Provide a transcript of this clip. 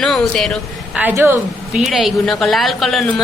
ન ઉતાર્યો. આ જો ભીડાઈ ગયું, નકર લાલ કલરનું.